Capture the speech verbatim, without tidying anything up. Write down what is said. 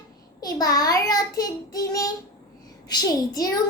এবার রথের দিনে। সেই যে।